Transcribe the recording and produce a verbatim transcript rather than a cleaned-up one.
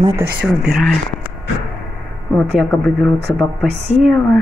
Мы это все убираем. Вот якобы берутся бакпосевы.